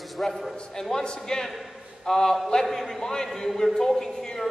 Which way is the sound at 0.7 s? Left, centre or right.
Centre.